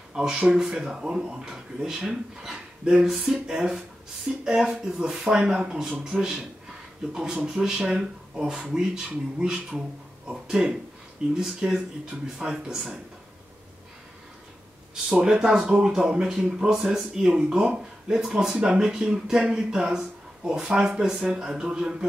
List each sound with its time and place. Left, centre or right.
0.1 s speech: centre
7.4 s speech: centre
12.7 s speech: centre
15.2 s speech: centre